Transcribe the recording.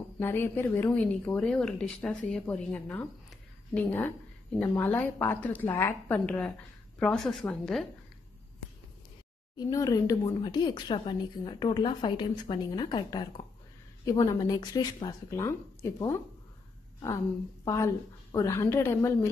நிறைய பேர் வெறும் இன்றைக்கி ஒரே ஒரு டிஷ் தான் செய்ய போகிறீங்கன்னா நீங்கள் இந்த மலாய் பாத்திரத்தில் ஆட் பண்ணுற ப்ராசஸ் வந்து இன்னும் 2-3 வாட்டி எக்ஸ்ட்ரா பண்ணிக்கோங்க. டோட்டலாக 5 டைம்ஸ் பண்ணிங்கன்னா கரெக்டாக இருக்கும். இப்போது நம்ம நெக்ஸ்ட் டிஷ் பார்த்துக்கலாம். இப்போது பால் ஒரு 100 ml.